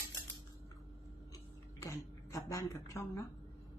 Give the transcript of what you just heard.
กันกลับบ้านกลับช่องเนาะ